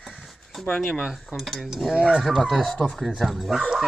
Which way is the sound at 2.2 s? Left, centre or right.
Centre.